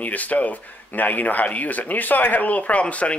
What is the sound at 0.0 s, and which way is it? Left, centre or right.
Speech, left.